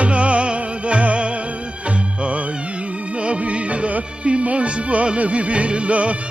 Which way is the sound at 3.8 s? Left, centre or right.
Right.